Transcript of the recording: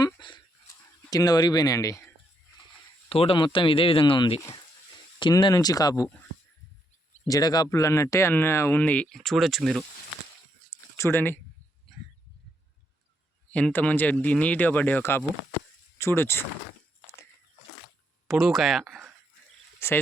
కింద వరిగిపోయినాయండి. తోట మొత్తం ఇదే విధంగా ఉంది. కింద నుంచి కాపు జడకాపులు అన్నట్టే అన్న ఉంది. చూడొచ్చు మీరు, చూడండి ఎంత మంచిగా నీట్గా పడ్డాయో కాపు చూడొచ్చు. పొడుగు కాయ. సైజ్.